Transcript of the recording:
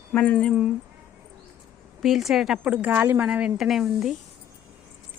మనం పీల్చేటప్పుడు గాలి మన వెంటనే ఉంది.